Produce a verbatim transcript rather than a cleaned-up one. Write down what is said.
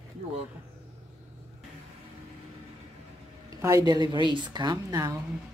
You're welcome. My delivery is come now.